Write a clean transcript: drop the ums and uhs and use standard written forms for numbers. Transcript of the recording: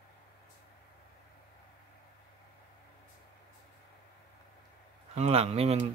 ข้างหลังนี่มัน